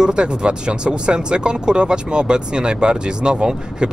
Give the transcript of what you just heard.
PureTech w 2008 konkurować ma obecnie najbardziej z nową,